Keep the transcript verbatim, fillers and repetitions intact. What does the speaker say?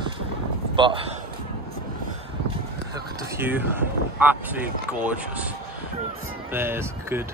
But look at the view, absolutely gorgeous. There's good.